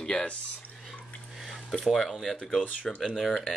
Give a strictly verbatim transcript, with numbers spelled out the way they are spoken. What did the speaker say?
Yes. Before I only had the ghost shrimp in there.